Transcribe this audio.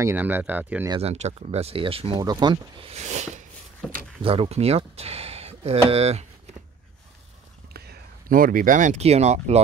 Megint nem lehet átjönni ezen, csak veszélyes módokon. Zaruk miatt. Norbi bement, kijön a